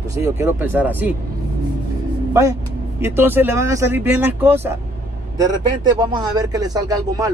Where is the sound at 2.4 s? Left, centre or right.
Centre.